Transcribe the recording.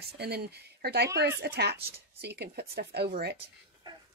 And then her diaper is attached, so you can put stuff over it.